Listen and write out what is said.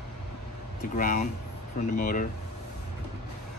The ground from the motor.